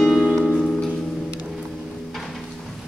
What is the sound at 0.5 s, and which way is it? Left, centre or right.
Music, left.